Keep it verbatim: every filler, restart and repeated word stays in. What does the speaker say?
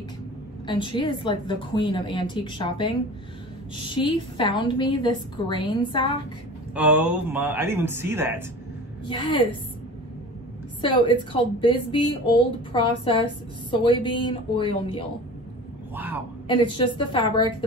And she is like the queen of antique shopping. She found me this grain sack. Oh my, I didn't even see that. Yes. So it's called Bisbee Old Process Soybean Oil Meal. Wow. And it's just the fabric.